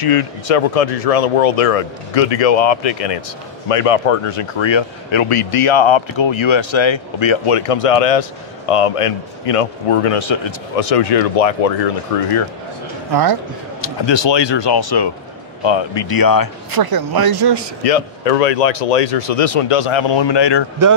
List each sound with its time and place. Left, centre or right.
0.0 s speech: left
13.1 s speech: right
14.0 s speech: left
16.7 s speech: right
17.8 s speech: left